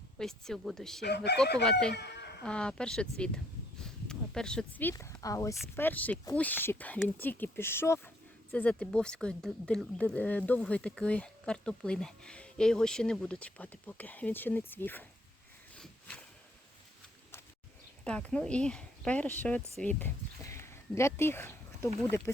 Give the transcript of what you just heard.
Ось цю буду ще викопувати. Першоцвіт. Першоцвіт, а ось перший кущик, він тільки пішов. Це за Тибовської довгої такої картоплини. Я його ще не буду чіпати, поки він ще не цвів. Так, ну і першоцвіт. Для тих, хто буде писати.